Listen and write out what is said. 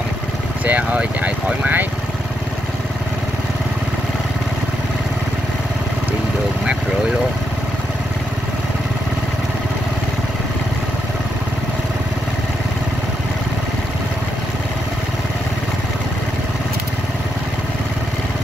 Xe hơi chạy thoải mái, đi đường mát rượi luôn.